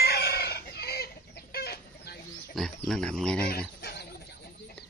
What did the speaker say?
Nè, nó nằm ngay đây nè.